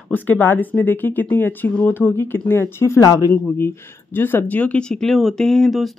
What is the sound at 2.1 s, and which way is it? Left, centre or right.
Speech, left.